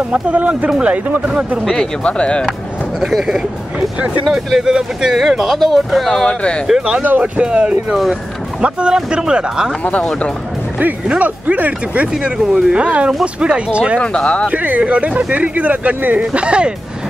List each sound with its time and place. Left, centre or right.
0.1 s speech: right
0.7 s speech: centre
0.9 s speech: right
2.0 s speech: left
3.0 s speech: centre
6.2 s speech: centre
7.0 s speech: right
7.4 s speech: right
10.0 s speech: left
10.8 s speech: right
12.1 s speech: centre
13.9 s speech: centre
14.5 s speech: right
16.3 s speech: right